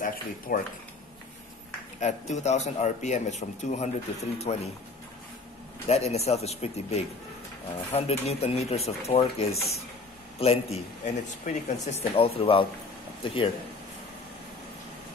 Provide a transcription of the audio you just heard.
Actually torque. At 2000 RPM, it's from 200 to 320. That in itself is pretty big. 100 Newton meters of torque is plenty, and it's pretty consistent all throughout up to here.